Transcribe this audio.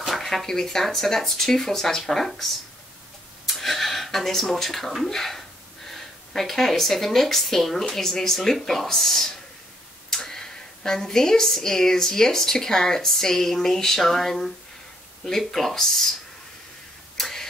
Quite happy with that. So that's two full-size products. And there's more to come. Okay, so the next thing is this lip gloss. And this is Yes to Carrot C Me Shine Lip Gloss.